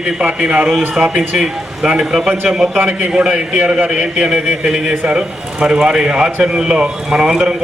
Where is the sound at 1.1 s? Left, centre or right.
Centre.